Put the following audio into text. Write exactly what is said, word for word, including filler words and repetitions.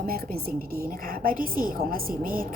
แม่ก็เป็นสิ่งดีๆนะคะ ใบที่ สี่ ของราศีเมษ